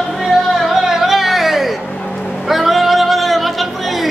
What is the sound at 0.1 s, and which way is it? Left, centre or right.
Music, centre.